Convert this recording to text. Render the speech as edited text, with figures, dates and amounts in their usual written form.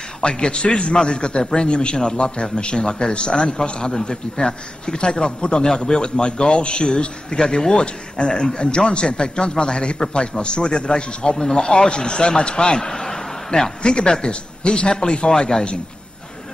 I could get Susan's mother, who's got that brand new machine. I'd love to have a machine like that. It only cost £150. She could take it off and put it on there. I could wear it with my gold shoes to go to the awards. And John said, in fact, John's mother had a hip replacement. I saw her the other day. She's hobbling along. Oh, she's in so much pain. Now, think about this. He's happily fire-gazing.